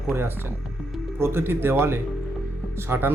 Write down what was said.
করে আসছেন। প্রতিটি দেওয়ালে সাঁটানো।